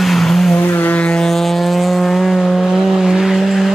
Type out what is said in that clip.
(no speech)